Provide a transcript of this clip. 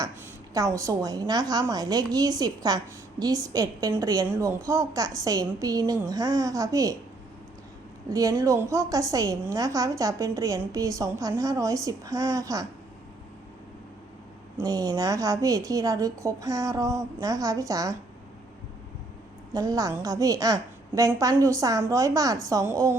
เก่าสวยนะคะ หมายเลข 20 ค่ะ 21 เป็นเหรียญหลวงพ่อเกษมปี 15 ค่ะพี่ เหรียญหลวงพ่อเกษมนะคะพี่จ๋าเป็นเหรียญปี 2515 ค่ะ นี่นะคะพี่ที่ระลึกครบ 5 รอบนะคะพี่จ๋าด้านหลังค่ะพี่อ่ะแบ่งปันอยู่ 300 บาท 2 องค์